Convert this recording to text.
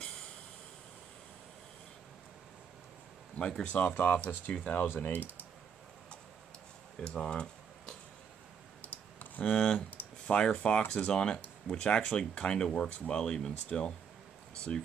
Microsoft Office 2008 is on it. Firefox is on it, which actually kind of works well even still. So you